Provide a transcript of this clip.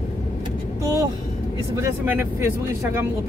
तो इस वजह से मैंने फेसबुक इंस्टाग्राम open.